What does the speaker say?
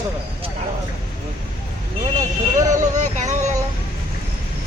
Silver ಅಲ್ಲದ ಕಾಣವಲ್ಲ.